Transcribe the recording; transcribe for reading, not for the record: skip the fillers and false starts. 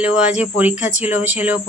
আজ পরীক্ষা ছিল, ছেলেও।